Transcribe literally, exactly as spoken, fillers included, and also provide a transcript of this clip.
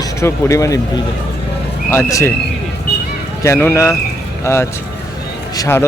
যথেষ্ট পরিমাণে ভিড় আছে, কেননা আজ শারদ।